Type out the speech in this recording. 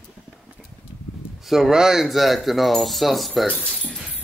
So Ryan's acting all suspect.